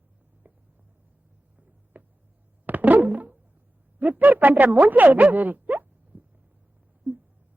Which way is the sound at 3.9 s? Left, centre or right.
Right.